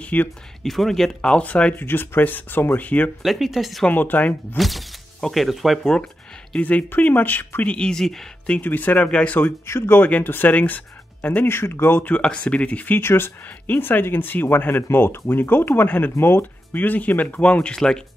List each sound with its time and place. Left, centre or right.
0.0 s speech: left
0.6 s speech: centre
1.4 s speech: centre
3.2 s speech: centre
3.8 s speech: left
4.6 s speech: centre
6.6 s speech: left
7.7 s speech: centre
8.5 s speech: left
9.7 s speech: left
11.4 s speech: left
12.0 s speech: centre
13.0 s speech: left; by 18.0 s centre